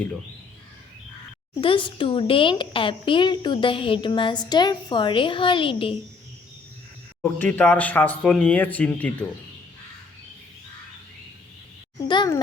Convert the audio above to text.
The student appealed to the headmaster for a holiday. লোকটি তার স্বাস্থ্য নিয়ে চিন্তিত। The